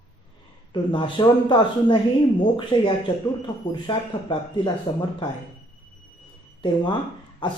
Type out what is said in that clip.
तो नाशवंत असूनही मोक्ष या चतुर्थ पुरुषार्थ प्राप्तीला समर्थ आहे. तेव्हा.